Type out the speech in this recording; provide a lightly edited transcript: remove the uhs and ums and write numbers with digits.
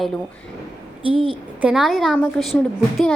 ఈ తెనాలి రామకృష్ణుడి బుద్ధి.